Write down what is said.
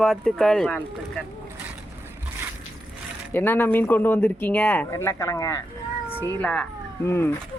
வாழ்த்துக்கள். வாழ்த்துக்கள். என்னென்ன மீன் கொண்டு வந்திருக்கீங்க? வெள்ளைக்கிழங்க, சீலா.